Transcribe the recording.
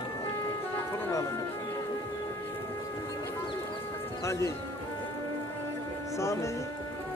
हाँ जी, सामने जी।